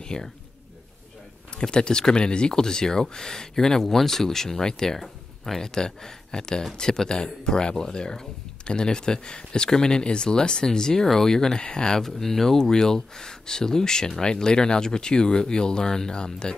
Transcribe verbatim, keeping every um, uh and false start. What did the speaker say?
Here. If that discriminant is equal to zero, you're gonna have one solution right there, right at the at the tip of that parabola there. And then if the discriminant is less than zero, you're gonna have no real solution, right? Later in Algebra two, you'll learn um, that